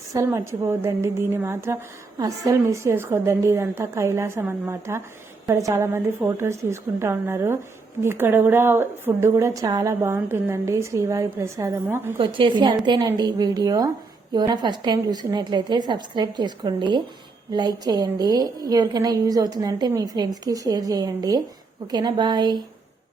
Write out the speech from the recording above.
అస్సలు మర్చిపోవద్దండి. దీన్ని మాత్రం అస్సలు మిస్ చేసుకోవద్దండి. ఇదంతా కైలాసం అన్నమాట. ఇక్కడ చాలా మంది ఫొటోస్ తీసుకుంటా ఉన్నారు. ఇక్కడ కూడా ఫుడ్ కూడా చాలా బాగుంటుందండి, శ్రీవారి ప్రసాదము. ఇంకొచ్చేసి అంతేనండి ఈ వీడియో. ఎవరైనా ఫస్ట్ టైం చూస్తున్నట్లయితే సబ్స్క్రైబ్ చేసుకోండి, లైక్ చేయండి. ఎవరికైనా యూజ్ అవుతుందంటే మీ ఫ్రెండ్స్కి షేర్ చేయండి. ఓకేనా, బాయ్.